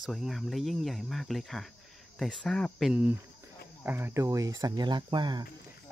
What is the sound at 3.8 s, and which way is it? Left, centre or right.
Speech, right.